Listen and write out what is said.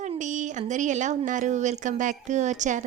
అండి, అందరూ ఎలా ఉన్నారు? Welcome back to our channel.